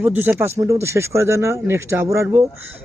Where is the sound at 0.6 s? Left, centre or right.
Right.